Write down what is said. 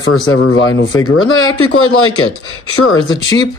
First ever vinyl figure, and I actually quite like it. Sure, is it cheap?